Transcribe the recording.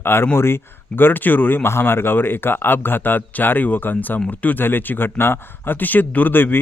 आरमोरी गडचिरोली महामार्गावर एका अपघातात 4 युवकांचा मृत्यू झाल्याची घटना अतिशय दुर्दैवी.